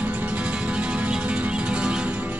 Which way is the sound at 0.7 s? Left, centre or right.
Right.